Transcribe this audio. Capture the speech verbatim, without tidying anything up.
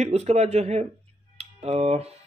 फिर उसके बाद जो है आ,